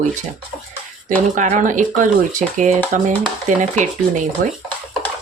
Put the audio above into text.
હોય છે. તો એનું કારણ એક જ હોય છે કે તમે તેને ફેટ્યું નહીં હોય.